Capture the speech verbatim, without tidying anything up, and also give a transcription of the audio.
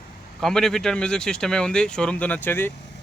Company fitted music సిస్టమే ఉంది, షోరూమ్తో నచ్చేది.